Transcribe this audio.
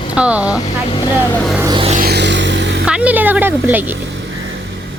ஓ, கண்ணில் ஏதோ கூட பிள்ளைக்கு.